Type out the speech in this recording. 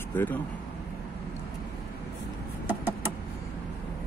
Später.